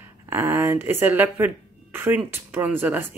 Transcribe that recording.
And it's a leopard print bronzer that's